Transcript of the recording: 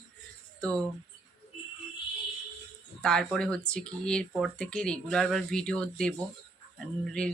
তো তারপরে হচ্ছে কি, এরপর থেকে রেগুলার আবার ভিডিও দেবো।